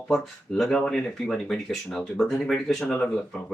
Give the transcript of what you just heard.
Proper લગાવવાની અને પીવાની મેડિકેશન આવતી હોય. બધાની મેડિકેશન અલગ અલગ પણ હોય.